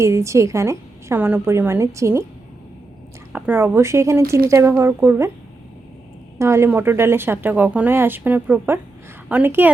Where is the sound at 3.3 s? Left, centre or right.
Centre.